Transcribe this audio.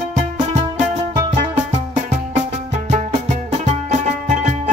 (no speech)